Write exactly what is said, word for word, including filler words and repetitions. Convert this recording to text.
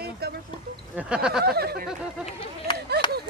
Cover photo.